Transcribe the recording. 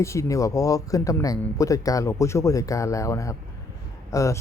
ชินดีกว่าเพราะว่าขึ้นตำแหน่งผู้จัดการหรือผู้ช่วยผู้จัดการแล้วนะครับ